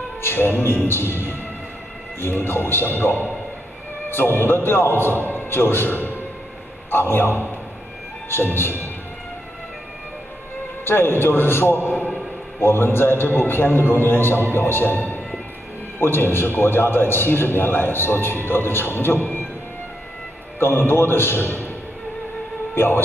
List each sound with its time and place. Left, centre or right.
0.2 s a man's voice: left
10.9 s a man's voice: left
20.5 s a man's voice: left
22.8 s a man's voice: left